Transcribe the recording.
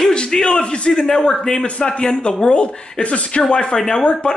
Huge deal if you see the network name. It's not the end of the world. It's a secure Wi-Fi network, but